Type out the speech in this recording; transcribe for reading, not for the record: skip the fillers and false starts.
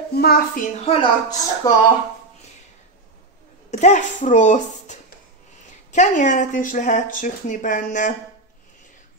Muffin, halacska, defrost, kenyeret is lehet sütni benne.